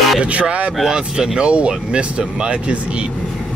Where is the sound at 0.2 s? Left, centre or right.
Right.